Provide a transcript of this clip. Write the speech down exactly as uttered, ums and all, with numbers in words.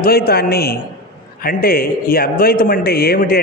అద్వైతాన్ని అంటే ఈ అద్వైతం అంటే ఏమిటి?